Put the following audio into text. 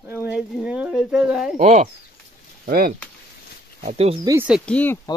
Ó, tá vendo? Aí tem uns bem sequinhos.